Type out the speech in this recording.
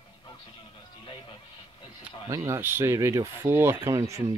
I think that's Radio 4 coming from